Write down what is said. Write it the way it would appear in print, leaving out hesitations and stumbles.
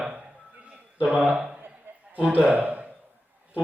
ತಮ್ಮ ಪೂತ.